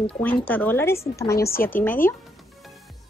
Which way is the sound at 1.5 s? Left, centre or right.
Left.